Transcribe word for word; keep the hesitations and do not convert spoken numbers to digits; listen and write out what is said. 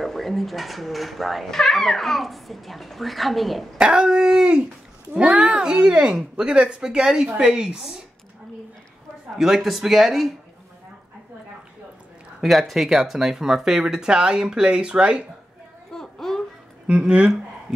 We're in the dressing room with Brian. I'm like, I need to sit down. We're coming in. Ellie! What are you eating? Look at that spaghetti face. I mean, of course I You like the spaghetti? I feel like I don't feel good enough. We got takeout tonight from our favorite Italian place, right? Mm-mm. Mm-mm.